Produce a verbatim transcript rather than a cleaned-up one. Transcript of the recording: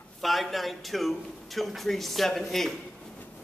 five nine two, two three seven eight.